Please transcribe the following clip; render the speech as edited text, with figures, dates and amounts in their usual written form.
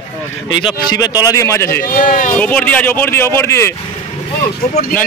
এইসব ছিপের তলা দিয়ে মাছ আছে, ওপর দিয়ে আছে, ওপর দিয়ে, ওপর দিয়ে। না।